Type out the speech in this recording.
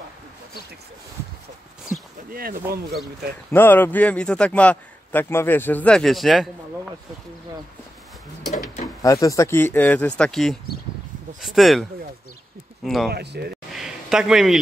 Co ty chcesz? No nie, no bo on mu robił te. No, robiłem i to tak ma, wiesz, rdzewieć, nie? Pomalować to kurwa. Ale to jest taki styl. No. Właśnie. Tak, moi mili.